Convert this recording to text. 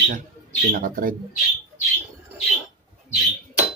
Siya, pinaka-thread.